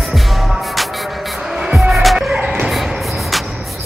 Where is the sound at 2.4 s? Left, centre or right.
Right.